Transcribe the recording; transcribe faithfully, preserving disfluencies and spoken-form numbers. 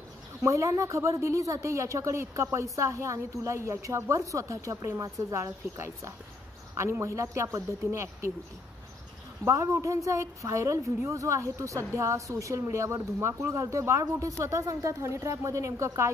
महिलांना खबर दिली जाते, याच्याकडे इतका पैसा आहे आणि तुला याच्यावर स्वतःच्या प्रेमाचं जाळं फेकायचं आहे, आणि महिला त्या पद्धतीने ॲक्टिव्ह होती. बाळ बोठेंचा एक व्हायरल व्हिडिओ जो आहे तो सध्या सोशल मीडियावर धुमाकूळ घालतोय. बाळ बोठे स्वतः सांगतात हनी ट्रॅपमध्ये नेमकं काय.